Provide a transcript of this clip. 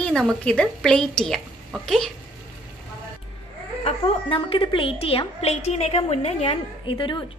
ഇനി നമുക്കിത് പ്ലേറ്റ് ചെയ്യാം. ഓക്കെ, അപ്പോൾ നമുക്കിത് പ്ലേറ്റ് ചെയ്യാം. പ്ലേറ്റ് ചെയ്യുന്നേക്കാൾ മുന്നേ ഞാൻ ഇതൊരു